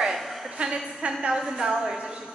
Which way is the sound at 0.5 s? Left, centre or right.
Centre.